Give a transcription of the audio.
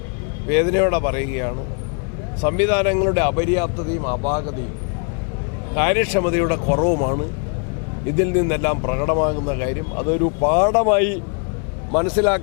വേദനയോടെ പറയുകയാണ്, സംവിധാനങ്ങളുടെ അപര്യാപ്തതയും അപാകതയും കാര്യക്ഷമതയുടെ കുറവുമാണ് ഇതിൽ നിന്നെല്ലാം പ്രകടമാകുന്ന കാര്യം. അതൊരു പാഠമായി മനസ്സിലാക്കി.